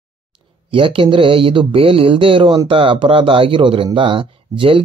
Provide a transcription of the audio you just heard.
ಯಾಕೆಂದರೆ ಇದು ಬೇಲ್ ಇಲ್ಲದೆ ಇರುವಂಥ ಅಪರಾಧ ಆಗಿರೋದ್ರಿಂದ ಜೈಲ್.